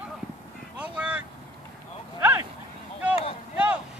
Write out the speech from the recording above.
Forward. Hey! Go! Go!